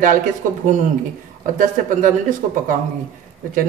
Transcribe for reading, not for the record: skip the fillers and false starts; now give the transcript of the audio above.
डाल के इसको भूनूंगी और 10 से 15 मिनट इसको पकाऊंगी। तो चैनल।